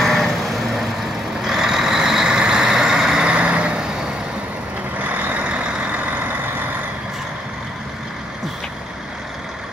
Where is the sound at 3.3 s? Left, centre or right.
Right.